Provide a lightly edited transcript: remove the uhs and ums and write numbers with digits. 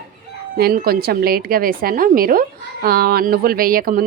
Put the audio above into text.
నేను కొంచెం లేట్గా వేసాను. మీరు నువ్వులు వేయకముందు.